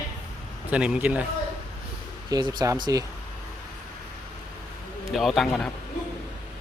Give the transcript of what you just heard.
สนิมกินเลย K13C เดี๋ยวเอาตังค์ก่อนนะครับ